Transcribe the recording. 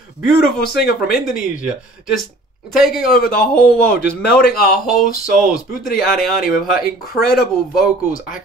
Beautiful singer from Indonesia, just taking over the whole world, just melting our whole souls. Putri Ariani with her incredible vocals. I